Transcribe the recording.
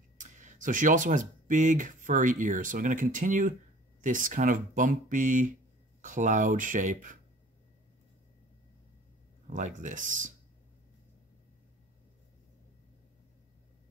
So she also has big furry ears. So I'm going to continue this kind of bumpy cloud shape like this.